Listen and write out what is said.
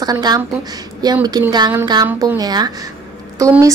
Masakan kampung yang bikin kangen kampung ya. Tumis.